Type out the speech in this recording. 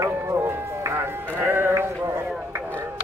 And ever.